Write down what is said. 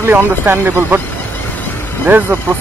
Understandable, but there is a.